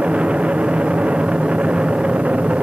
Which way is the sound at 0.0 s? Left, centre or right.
Right.